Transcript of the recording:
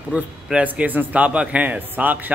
पुरुष प्रेस के संस्थापक हैं। साक्षात।